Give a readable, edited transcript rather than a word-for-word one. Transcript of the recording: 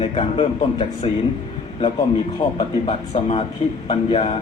ในการเริ่มต้นจากศีล แล้วก็มีข้อปฏิบัติสมาธิปัญญา